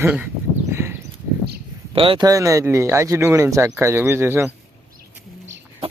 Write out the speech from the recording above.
તો થઈ ને એટલી આખી ડુંગળીનું શાક ખાજો, બીજું શું?